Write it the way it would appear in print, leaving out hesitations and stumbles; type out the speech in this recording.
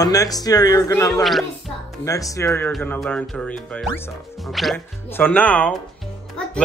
Next year you're gonna learn. Next year you're gonna learn to read by yourself, okay? Yeah. So now,